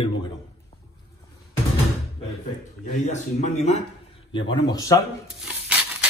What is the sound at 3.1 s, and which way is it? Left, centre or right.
Speech, left.